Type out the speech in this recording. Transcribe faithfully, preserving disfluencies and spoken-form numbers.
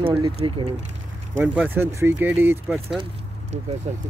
Only three K D. One person three K D each person. Two person.